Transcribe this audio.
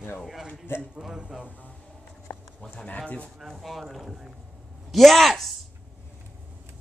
You know, that one time active. Yes!